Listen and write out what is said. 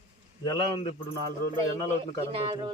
ఎలా ఉంది ఇప్పుడు 4 రోజులు? ఎన్నాళ్ళు అవుతుంది కరెంట్ వచ్చి?